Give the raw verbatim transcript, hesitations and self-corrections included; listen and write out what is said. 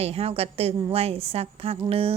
เฮาก็ตึงไว้สักพักหนึ่ง.